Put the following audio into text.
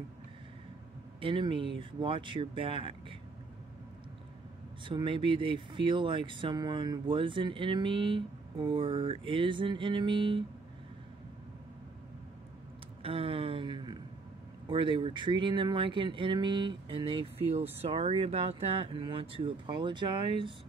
Enemies, watch your back. So maybe they feel like someone was an enemy or is an enemy. Or they were treating them like an enemy and they feel sorry about that and want to apologize.